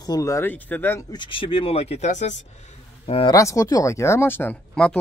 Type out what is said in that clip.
Qo'llari ikkitadan 3 kishi bemalol ketasiz. Расход yo'q aka mashinani. Motor.